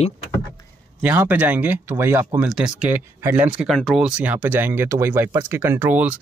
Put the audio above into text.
यहाँ पे जाएंगे तो वही आपको मिलते हैं इसके हेडलैम्प्स के कंट्रोल्स, यहाँ पे जाएंगे तो वही वाइपर्स के कंट्रोल्स।